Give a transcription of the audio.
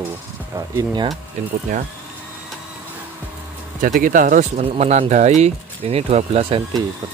Inputnya. Jadi kita harus menandai ini 12 cm.